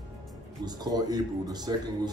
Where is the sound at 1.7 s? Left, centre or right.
Centre.